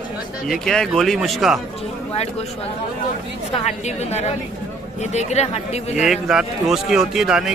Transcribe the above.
ये क्या है? गोली मुश्का, वाइट गोश्त वाला। इसका हड्डी भी नरम है, ये देख रहे हैं हड्डी भी। ये एक दांत उसकी होती है दाने।